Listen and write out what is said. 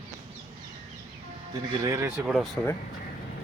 దీనికి rare AC కూడా వస్తుంది.